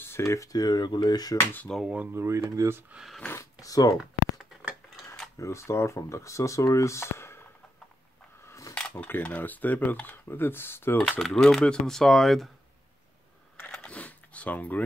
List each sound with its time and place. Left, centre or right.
0.2 s speech: left
1.4 s speech: left
2.1 s speech: right
3.3 s speech: left
4.0 s a sound: centre
5.4 s speech: left
8.5 s a sound: left
8.9 s speech: left
11.1 s speech: centre
13.8 s a sound: left